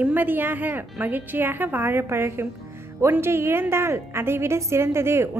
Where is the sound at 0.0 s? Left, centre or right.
Right.